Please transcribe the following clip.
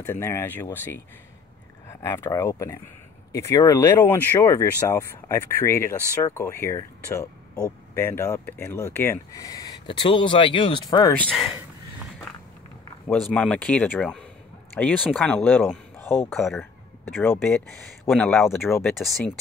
Nothing there, as you will see after I open it. If you're a little unsure of yourself, I've created a circle here to bend up and look in. The tools I used first was my Makita drill. I used some kind of little hole cutter. The drill bit wouldn't allow the drill bit to sink.